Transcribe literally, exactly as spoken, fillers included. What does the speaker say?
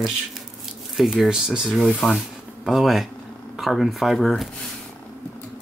Figures. This is really fun. By the way, carbon fiber.